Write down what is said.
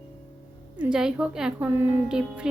যাই হোক, এখন ডিপ।